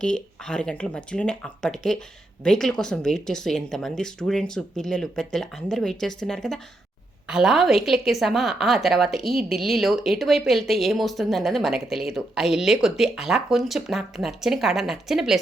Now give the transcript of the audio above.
6 గంటల మధ్యలోనే అప్పటికే వెహికల్ కోసం వెయిట్ చేస్తూ ఎంతమంది స్టూడెంట్స్, పిల్లలు, పెద్దలు అందరూ వెయిట్ చేస్తున్నారు కదా. అలా వెహికల్ ఎక్కేసామా, ఆ తర్వాత ఈ ఢిల్లీలో ఎటువైపు వెళ్తే ఏమొస్తుంది అన్నది మనకు తెలియదు. ఆ వెళ్ళే కొద్దీ అలా కొంచెం నాకు నచ్చని కాడ నచ్చిన ప్లేస్.